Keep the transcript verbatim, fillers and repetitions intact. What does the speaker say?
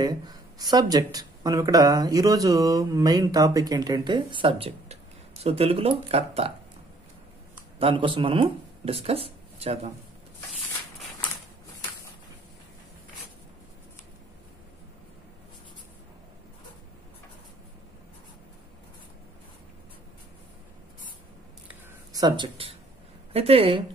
Subject మనం ఇక్కడ ఈరోజు మెయిన్ టాపిక్ ఏంటంటే సబ్జెక్ట్. సో తెలుగులో కర్త, దానికోసం మనము డిస్కస్ చేద్దాం. సబ్జెక్ట్ అయితే.